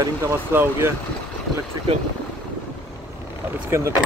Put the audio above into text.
Wiring का मसला हो गया इलेक्ट्रिकल। अब इसके अंदर।